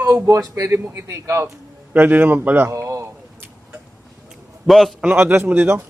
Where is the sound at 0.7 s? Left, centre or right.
Right.